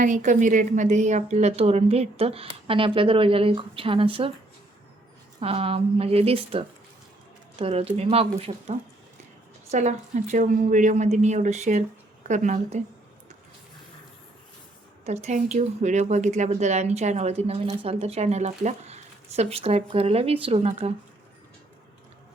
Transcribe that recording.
आणि कमी रेटमध्ये हे आपल्याला तोरण भेटतं आणि आपल्या दरवाजालाही खूप छान असं म्हणजे दिसतं. तर तुम्ही मागवू शकता. चला, आजच्या व्हिडिओमध्ये मी एवढं शेअर करणार होते. तर thank you video बघितल्याबद्दल आणि चॅनलवरती नवीन असाल तर चॅनल आपल्या सबस्क्राईब करायला विसरू नका.